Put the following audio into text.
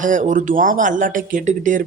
ஒரு துவாவை அல்லாட்ட கேட்டுக்கிட்டே.